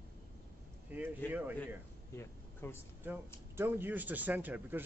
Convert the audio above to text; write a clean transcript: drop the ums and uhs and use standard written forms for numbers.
Here, here, or here? Here, close. Don't use the center because.